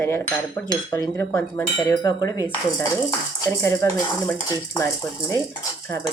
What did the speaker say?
ధనియాల కారపొడి చేసుకోవాలి. ఇందులో కొంతమంది కరివేపాకు కూడా వేసుకుంటారు, కానీ కరివేపాకు వేసుకుంటే మళ్ళీ టేస్ట్ మారిపోతుంది. కాబట్టి.